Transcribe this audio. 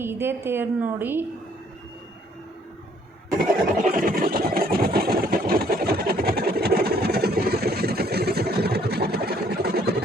ಇದೇ ತೇರು ನೋಡಿ.